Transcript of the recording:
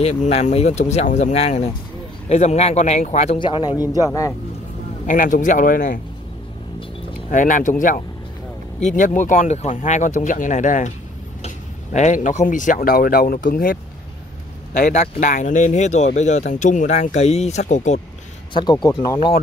Làm mấy con chống dẹo dầm ngang này này. Đây dầm ngang con này anh khóa chống dẹo này, nhìn chưa này. Anh làm chống dẹo rồi này. Đấy, làm chống dẹo. Ít nhất mỗi con được khoảng 2 con chống dẹo như này đây. Đấy, nó không bị sẹo đầu, đầu nó cứng hết. Đấy, đắc đài nó lên hết rồi. Bây giờ thằng Trung nó đang cấy sắt cổ cột. Sắt cổ cột nó lo.